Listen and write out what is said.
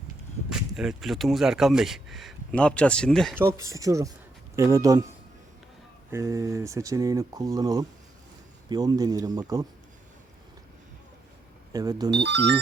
Evet, pilotumuz Erkan Bey. Ne yapacağız şimdi? Çok pis uçururum. Eve dön seçeneğini kullanalım. Bir onu deneyelim bakalım. Eve dönü iyi.